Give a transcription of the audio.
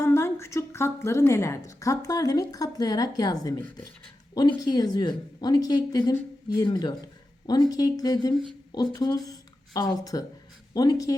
Küçük katları nelerdir? Katlar demek katlayarak yaz demektir. 12 yazıyorum. 12 ekledim 24. 12 ekledim 36. 12.